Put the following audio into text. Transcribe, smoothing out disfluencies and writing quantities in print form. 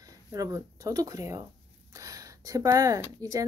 여러분, 저도 그래요. 제발 이제는.